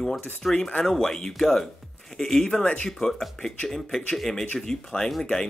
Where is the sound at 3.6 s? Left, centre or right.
Centre.